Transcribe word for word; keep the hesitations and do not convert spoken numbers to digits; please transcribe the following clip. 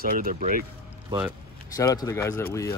Started their break, but shout out to the guys that we. Uh,